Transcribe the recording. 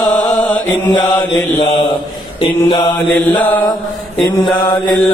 ইন্না লিল্লাহ, ইন্না লিল্লাহ, ইন্না লিল্লাহ।